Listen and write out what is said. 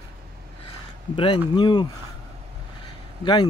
Brand new. גיין.